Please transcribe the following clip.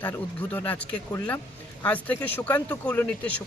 তার উদ্বোধন আজকে করলাম। আজ থেকে সুকান্ত কলোনিতে।